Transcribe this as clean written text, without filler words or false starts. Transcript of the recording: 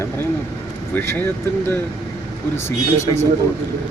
ഞാൻ പറയുന്നത് വിഷയത്തിന്റെ ഒരു സീരിയസ്നെസ് പോയിട്ടില്ലേ?